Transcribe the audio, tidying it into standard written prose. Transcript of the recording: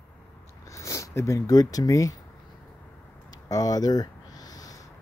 They've been good to me. They're